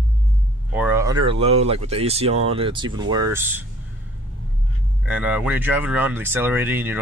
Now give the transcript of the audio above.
Or under a load, like with the AC on, it's even worse. And when you're driving around and accelerating,